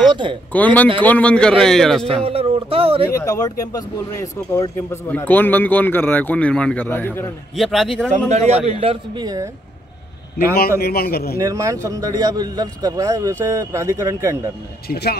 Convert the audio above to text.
है। कौन बंद कर रहे हैं ये रास्ता? वाला रोड था और ये कवर्ड कैंपस बोल रहे हैं इसको, कवर्ड कैंपस बना। कौन बंद कौन कर रहा है, कौन निर्माण कर रहा है यहाँ पर? ये प्राधिकरण समदड़िया बिल्डर्स भी है, निर्माण कर रहे हैं, निर्माण समदड़िया बिल्डर्स कर रहा है, वैसे प्राधिकरण के अंडर में। ठीक है।